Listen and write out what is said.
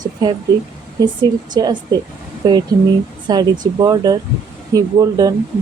Fabric हे सिल्कचे असते. Paithani साडीची border ही golden.